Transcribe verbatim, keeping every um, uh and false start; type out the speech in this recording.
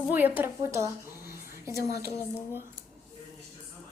Я перепутала. Я думала, то лабубу.